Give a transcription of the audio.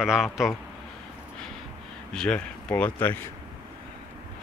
Vypadá to, že po letech.